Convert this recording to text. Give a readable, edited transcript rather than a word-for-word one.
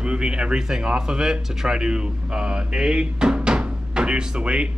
Moving everything off of it to try to A, reduce the weight.